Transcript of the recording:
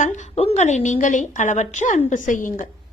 உங்களை நீங்களே அளவற்ற அன்பு செய்யுங்கள்.